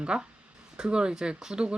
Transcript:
그걸 이제 구독을.